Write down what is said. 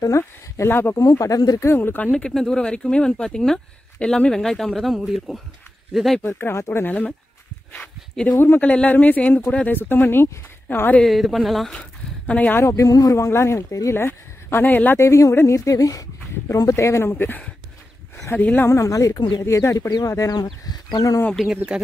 தான் எல்லா பக்கமும் படர்ந்துருக்கு. உங்களுக்கு கண்ணு கெட்டின தூரம் வரைக்குமே வந்து பார்த்தீங்கன்னா எல்லாமே வெங்காய தாமரை தான் மூடி இருக்கும். இதுதான் இப்போ இருக்கிற ஆற்றோட நிலைமை. இது ஊர் மக்கள் எல்லாருமே சேர்ந்து கூட அதை சுத்தம் பண்ணி ஆறு இது பண்ணலாம். ஆனால் யாரும் அப்படி முன் வருவாங்களான்னு எனக்கு தெரியல. ஆனால் எல்லா தேவையும் விட நீர் தேவை ரொம்ப தேவை நமக்கு. அது இல்லாமல் நம்மளால இருக்க முடியாது. எது அடிப்படையோ அதை நாம் பண்ணணும் அப்படிங்கிறதுக்காக.